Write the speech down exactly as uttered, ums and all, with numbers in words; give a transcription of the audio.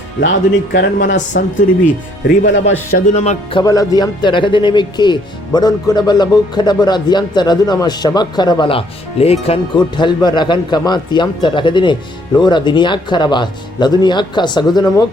லாதுனி கரண்மன சந்துரிபி ரிபலப ஷதுனம கபல தியந்த ரகதினமிக்கி படொன் குடபல பூக்கடபர தியந்த ரதுனம ஷபக்கரபல லேகன் கூட்டல்ப ரகன் comma தியந்த ரகதினே லோர தினியாக்கரபா லதுனியாக்கா சகுதுனமோ.